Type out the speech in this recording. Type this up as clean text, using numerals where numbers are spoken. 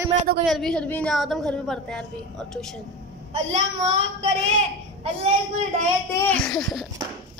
मैं तो कोई अरबी शरबी नहीं आता, हम घर में पढ़ते हैं अरबी और ट्यूशन। अल्लाह माफ करे, अल्लाह इसको हिदायत दे।